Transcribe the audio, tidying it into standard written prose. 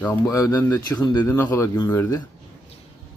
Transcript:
Yani bu evden de çıkın dedi, ne kadar gün verdi?